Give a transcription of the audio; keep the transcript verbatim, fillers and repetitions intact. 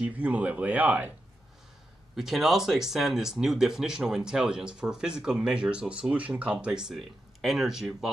Human-level A I. We can also extend this new definition of intelligence for physical measures of solution complexity, energy,